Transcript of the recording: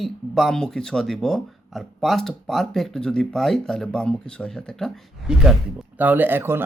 বামমুখী ছ দিব, আর past perfect যদি পাই তাহলে বামমুখী ছয়ের সাথে একটা ইকার দিব। তাহলে এখন